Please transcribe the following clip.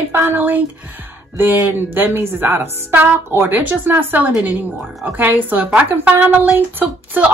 Find a link, then that means it's out of stock or they're just not selling it anymore. Okay, so if I can find a link to